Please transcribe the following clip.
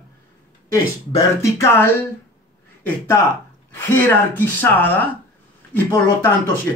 Es vertical, está jerarquizada y por lo tanto si